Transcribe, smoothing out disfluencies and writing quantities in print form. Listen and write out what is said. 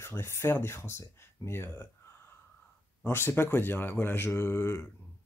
Faudrait faire des Français. Mais non, je sais pas quoi dire là. Voilà, je.